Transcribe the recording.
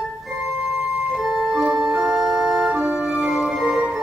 (no speech)